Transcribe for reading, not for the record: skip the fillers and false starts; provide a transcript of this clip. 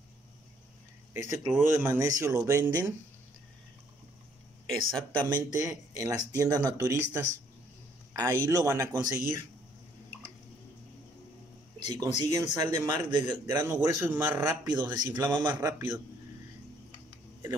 Este cloruro de magnesio lo venden exactamente en las tiendas naturistas. Ahí lo van a conseguir. Si consiguen sal de mar de grano grueso es más rápido, desinflama más rápido.